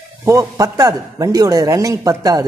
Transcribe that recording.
பத்தாது, வண்டியோட ரன்னிங் பத்தாது.